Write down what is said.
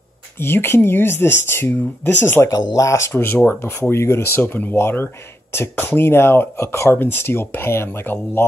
You can use this to, this is like a last resort before you go to soap and water, to clean out a carbon steel pan, like a